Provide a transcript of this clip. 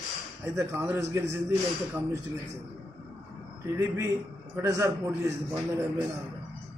అయితే కాంగ్రెస్ గెలిచింది, లేకపోతే కమ్యూనిస్ట్ గెలిచింది. టీడీపీ ఒకటేసారి పోటీ చేసింది 1984లో.